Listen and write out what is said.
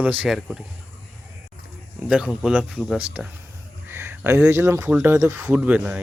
Share করি। দেখুন গোলাপ ফুল গাছটা, আমি ভেবেছিলাম ফুলটা হয়তো ফুটবে না।